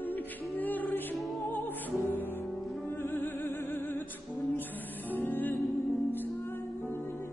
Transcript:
Kirchhof öd und winterlich.